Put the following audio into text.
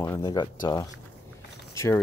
And they got cherry.